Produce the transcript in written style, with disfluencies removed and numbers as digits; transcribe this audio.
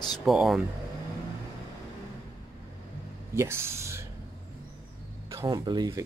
Spot on. Yes. Can't believe it,